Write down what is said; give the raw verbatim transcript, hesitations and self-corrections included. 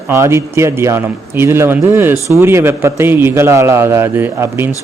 ஆதித்ய தியானம். இதில் வந்து சூரிய வெப்பத்தை இகழலாகாது அப்படின்னு.